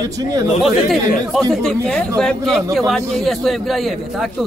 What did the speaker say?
Czy nie? No, Pozytywnie, pozytywnie, pięknie, ładnie jest tutaj w Grajewie, tak?